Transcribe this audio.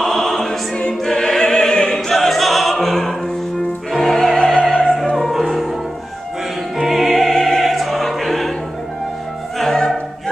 Dangers hour. Fare you well, we'll meet again. Fare you.